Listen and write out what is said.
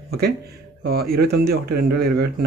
Okay, 29/1/2021.